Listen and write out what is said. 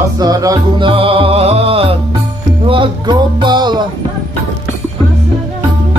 Raghunath Gopala.